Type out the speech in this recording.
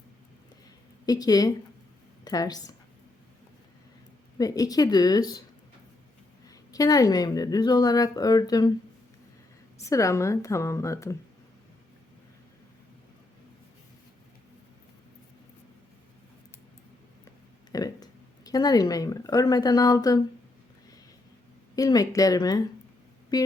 2 ters ve 2 düz. Kenar ilmeğimi de düz olarak ördüm. Sıramı tamamladım. Evet, kenar ilmeğimi örmeden aldım. İlmeklerimi 1